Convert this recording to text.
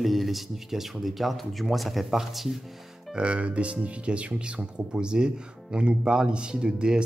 Les significations des cartes, ou du moins ça fait partie des significations qui sont proposées. On nous parle ici de déesse.